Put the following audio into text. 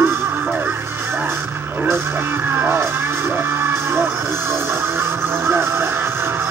L, L, L, L, L, L.